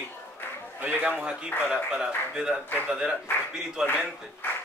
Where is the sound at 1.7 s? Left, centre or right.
Centre.